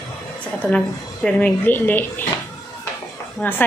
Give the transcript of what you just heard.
Sa kato nagpirmig lili. Mga.